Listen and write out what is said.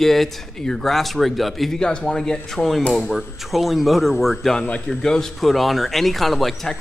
Get your graphs rigged up, if you guys want to get trolling motor work done, like your ghost put on or any kind of like tech